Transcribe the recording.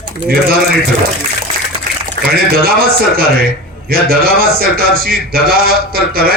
निर्धाराने ठरवा, कारण हे दगाबाज सरकार आहे. या दगाबाज सरकारशी दगा तर करायला.